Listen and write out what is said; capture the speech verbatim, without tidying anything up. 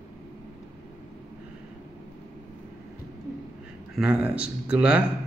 No, that's gla.